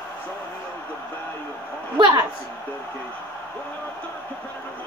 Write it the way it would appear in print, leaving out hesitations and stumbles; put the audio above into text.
Someone who knows the value of hard work and dedication. We'll have our third competitor.